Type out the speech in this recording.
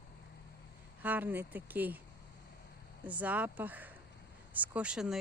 Гарний такий запах скошеної.